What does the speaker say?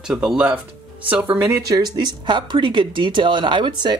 to the left. So for miniatures, these have pretty good detail, and I would say